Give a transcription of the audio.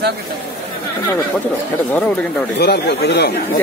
ପଚର, ଏଟା ଧର ଗୋଟେ କେନ୍ଟା ଗୋଟେ। ଧର, ପଚର।